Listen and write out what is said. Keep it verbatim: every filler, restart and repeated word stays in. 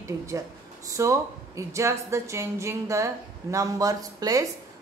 Integer. So it's just the changing the numbers place.